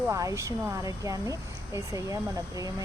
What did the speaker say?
ఆయుష్ను, ఆరోగ్యాన్ని యేసయ్య మన ప్రియమైన.